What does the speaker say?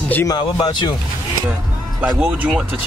Gma, what about you? Yeah. Like, what would you want to